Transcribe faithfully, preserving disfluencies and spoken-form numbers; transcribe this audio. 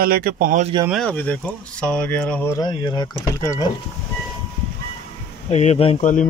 लेके पहुंच गया मैं। अभी देखो सवा ग्यारह हो रहा है। ये रहा कपिल का घर, ये बैंक वाली।